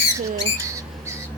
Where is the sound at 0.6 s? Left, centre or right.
Centre.